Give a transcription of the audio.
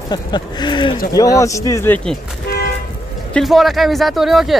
Yomon tushdingiz lekin. Telefon raqamingizni aytavering aka.